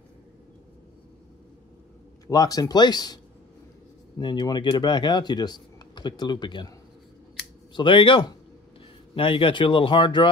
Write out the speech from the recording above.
Locks in place. And then you want to get it back out, you just click the loop again. So there you go. Now you got your little hard drive.